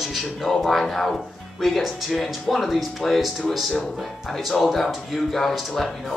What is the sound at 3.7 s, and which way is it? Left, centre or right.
Speech, centre.